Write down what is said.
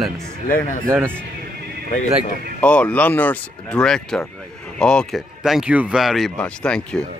Learners. Director. Oh, Learners Director. Okay, thank you very much. Thank you.